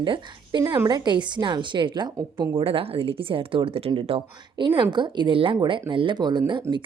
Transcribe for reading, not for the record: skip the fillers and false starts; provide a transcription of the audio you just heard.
പിന്നെ നമ്മുടെ ടേസ്റ്റിന് ആവശ്യമായിട്ടുള്ള ഉപ്പും കൂടെ അതിലേക്ക് ചേർത്ത് കൊടുത്തിട്ടുണ്ട് കേട്ടോ. ഇനി നമുക്ക് ഇതെല്ലാം കൂടെ നല്ല പോലെ ഒന്ന് മിക്സ്.